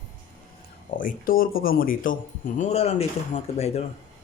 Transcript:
O, i-tour ko kamo dito. Mura lang dito, mga kabiyahidor.